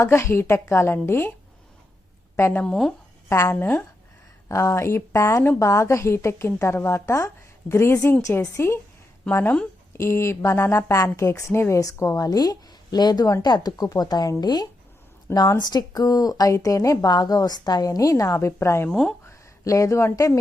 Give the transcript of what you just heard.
బాగా heat ఎక్కాలండి పెనము, pan. ఈ pan బాగా హీట్ ఎక్కిన తర్వాత గ్రీజింగ్ చేసి మనం ఈ బనానా ప్యాన్ కేక్స్ని వేసుకోవాలి. లేదు అంటే అతుక్కుపోతాయండి. నాన్ స్టిక్ అయితేనే బాగా వస్తాయని నా అభిప్రాయము. లేదు అంటే.